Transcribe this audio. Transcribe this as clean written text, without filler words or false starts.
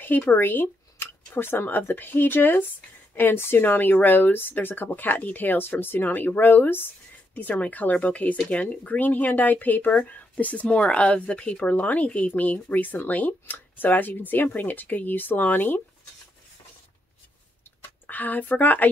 Paperie for some of the pages. And Tsunami Rose. There's a couple cat details from Tsunami Rose. These are my color bouquets again. Green hand-dyed paper. This is more of the paper Lonnie gave me recently. So as you can see, I'm putting it to good use, Lonnie. I forgot, I